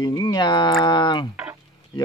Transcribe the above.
Nhang.